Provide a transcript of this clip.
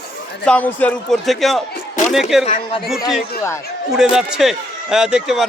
চামচের উপর থেকে অনেকের গুটি উড়ে যাচ্ছে, দেখতে পাচ্ছেন।